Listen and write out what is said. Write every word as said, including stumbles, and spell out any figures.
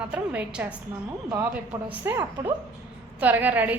మాత్రం వెయిట్ చేస్తున్నాము. బాబు ఎప్పుడు వస్తే అప్పుడు త్వరగా రెడీ.